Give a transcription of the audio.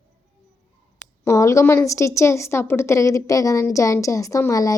మామూలుగా మనం స్టిచ్ చేసేటప్పుడు తిరగదిప్పే కదండి జాయింట్ చేస్తాం. అలా.